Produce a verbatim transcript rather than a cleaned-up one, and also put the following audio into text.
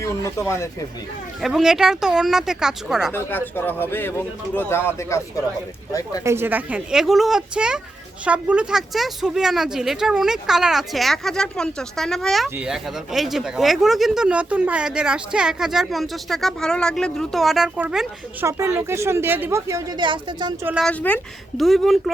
উন্নত মানের ফেব্রিক। এবং এটার তো ওড়নাতে কাজ করা। ওড়নাতেও কাজ করা হবে এবং পুরো জামাতে কাজ করা হবে। কয়েকটা এই যে দেখেন, এগুলো হচ্ছে সবগুলো থাকছে সুবিয়ানা জিল। এটার অনেক কালার আছে। এক হাজার পঞ্চাশ, তাই না ভাইয়া? জি, এক হাজার এই যে এগুলো কিন্তু নতুন ভাইয়াদের আসছে, এক হাজার পঞ্চাশ টাকা। ভালো লাগলে দ্রুত অর্ডার করবেন। শপের লোকেশন দিয়ে দিব, কেউ যদি আসতে চান চলে আসবেন। দুই বোন।